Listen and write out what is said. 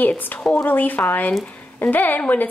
It's totally fine. And then when it's